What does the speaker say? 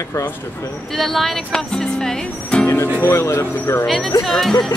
Across her face. Did a line across his face? In the toilet of the girl. In the toilet.